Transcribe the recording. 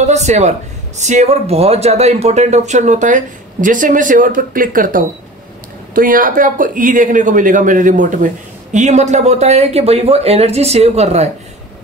होता है saver. Saver बहुत ज़्यादा इंपॉर्टेंट ऑप्शन होता है। जैसे मैं सेवर पर क्लिक करता हूँ तो यहाँ पे आपको ई देखने को मिलेगा मेरे रिमोट में। ये मतलब होता है कि भाई वो एनर्जी सेव कर रहा है।